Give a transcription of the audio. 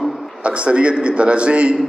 अक्सरियत की तरह से ही।